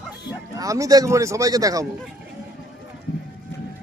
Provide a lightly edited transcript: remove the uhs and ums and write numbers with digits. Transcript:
আমি দেখবো নি, সবাইকে দেখাবো।